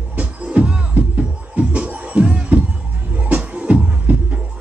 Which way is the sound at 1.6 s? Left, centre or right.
Right.